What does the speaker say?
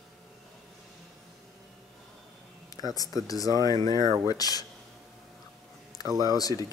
That's the design there, which allows you to